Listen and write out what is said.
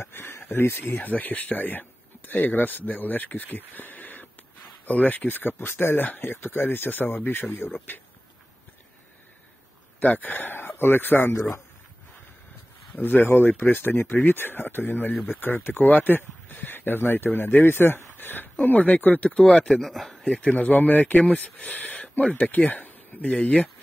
Ліс і захищає. Це якраз де Олешківська пустеля, як то кажеться, сама більша в Європі. Так, Олександру з Голої Пристані привіт, а то він мене любить критикувати. Я знаю, ти мене дивишся. Ну, можна і критикувати, ну, як ти назвав мене кимось. Може, таке я є.